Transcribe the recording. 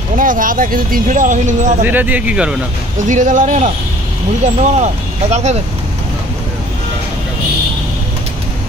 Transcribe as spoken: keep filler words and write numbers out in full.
ওনা আধা কেজি তিনশো টাকা আড়াইশো। জিরা দিয়ে কি করবেন আপনি? তো জিরে দিলা না, মুড়ি কেমন বানালাম? জাল খাবেন?